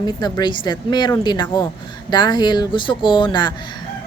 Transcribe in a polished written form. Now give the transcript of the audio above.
Na bracelet, meron din ako. Dahil gusto ko na.